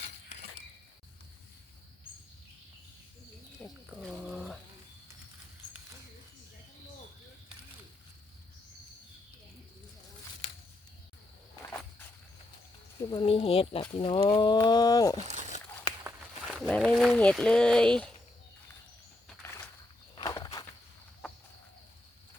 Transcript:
เห็ดกอ คือบ่มีเห็ดล่ะพี่น้อง ทำไมไม่มีเห็ดเลย